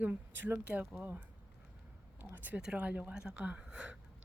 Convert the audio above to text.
지금 줄넘기 하고 집에 들어가려고 하다가.